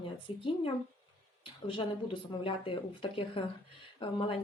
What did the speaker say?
Цвітіння. Вже не буду замовляти в таких маленьких.